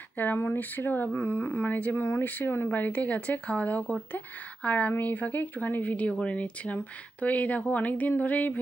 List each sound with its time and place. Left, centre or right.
0.3 s speech: left
2.0 s speech: left
2.2 s speech: left